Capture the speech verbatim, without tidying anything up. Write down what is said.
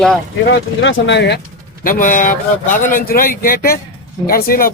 இருபத்தஞ்சு ரூபா சொன்னாங்க. நம்ம அப்புறம் பதினஞ்சு ரூபாய்க்கு கேட்டு கடைசியில்.